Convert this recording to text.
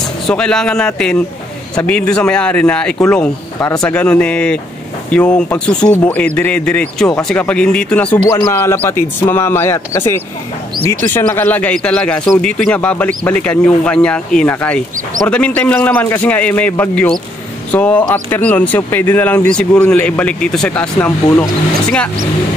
So kailangan natin sabihin doon sa may-ari na ikulong para sa ganun eh yung pagsusubo eh dire-diretso. Kasi kapag hindi ito nasubuan mga kalapatids, mamamayat. Kasi dito siya nakalagay talaga. So dito niya babalik-balikan yung kanyang inakay. For the meantime lang naman kasi nga eh may bagyo. So after nun, so pwede na lang din siguro nila ibalik dito sa taas ng puno. Kasi nga